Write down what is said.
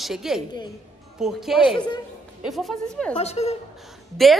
Cheguei. Porque Pode fazer. Eu vou fazer isso mesmo. Pode fazer. Deixa.